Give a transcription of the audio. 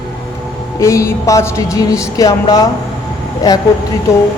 এই পাঁচটি জিনিসকে আমরা একত্রিত।